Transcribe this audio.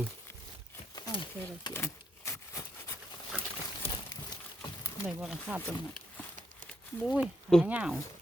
อ้าวใช่ละเสียง ได้บ่ละคาบต้นไม้ บุ้ย ขายาว